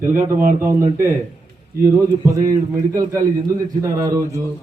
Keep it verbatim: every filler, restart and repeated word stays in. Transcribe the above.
చెలగాట మారుతా ఉందంటే, ఈ రోజు పదిహేడు మెడికల్ కాలేజ్ ఎందుకు తెచ్చినారు ఆ రోజు?